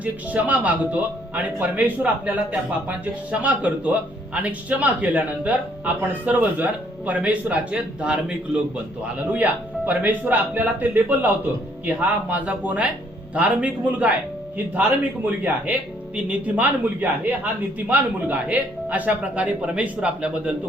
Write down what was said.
क्षमा मागतो आणि परमेश्वर आपल्याला त्या पापांची क्षमा करतो आणि क्षमा केल्यानंतर आपण सर्वजण परमेश्वराचे धार्मिक लोक बनतो. हालेलुया. परमेश्वर आपल्याला ते लेबल लावतो की हा माझा कोण आहे? धार्मिक मुलगा आहे, ही धार्मिक मुलगी आहे, ती नीतिमान मुलगी आहे, हा नीतिमान मुलगा आहे. अशा प्रकारे परमेश्वर आपल्याबद्दल तो.